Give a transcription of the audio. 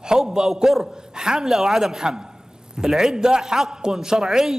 حب أو كره، حمل أو عدم حمل. العدة حق شرعي.